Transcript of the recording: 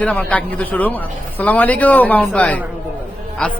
আমার কাঙ্ক্ষিত শোরুম। আসসালামু আলাইকুম মামুন ভাই। আজকে।